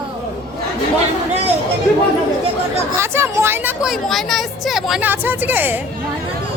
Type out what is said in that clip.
আচ্ছা, ময়না কই? ময়না এসছে? ময়না আছে আজকে?